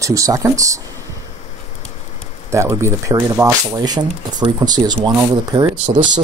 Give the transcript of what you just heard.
2 seconds. That would be the period of oscillation. The frequency is 1 over the period. So this